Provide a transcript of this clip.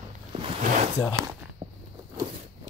But